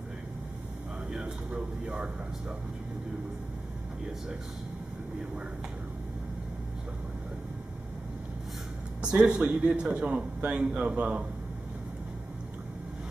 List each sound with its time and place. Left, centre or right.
9.0 s a man's voice: centre